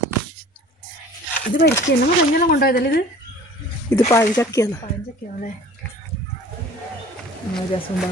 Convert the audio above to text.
ഇത് പരിക്ക് നമ്മൾ കഴിഞ്ഞെല്ലാം കൊണ്ടുപോയതല്ലേ ഇത്? ഇത് പഴഞ്ചക്കയാണ്. പഴഞ്ചക്കയാണല്ലേ? രസം.